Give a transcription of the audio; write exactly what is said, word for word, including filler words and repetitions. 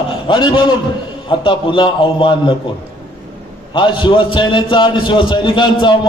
आणि म्हणून आता पुन्हा अवमान नको. हा शिवसेनेचा आणि शिवसैनिकांचा अवमान.